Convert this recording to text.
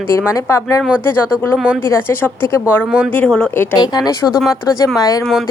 মানে পাবনার মধ্যে যতগুলো মন্দির আছে সব থেকে বড় মন্দির হলো এটা। এখানে শুধুমাত্র যে মায়ের মন্দির।